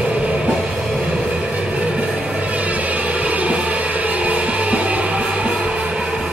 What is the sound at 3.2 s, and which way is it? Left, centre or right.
Music, right.